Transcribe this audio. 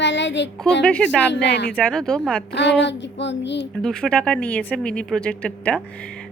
খুব বেশি দাম নেয়নি জানো তো, মাত্র 200 টাকা নিয়েছে মিনি প্রজেক্টরটা।